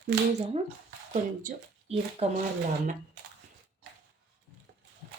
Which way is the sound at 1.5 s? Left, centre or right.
Right.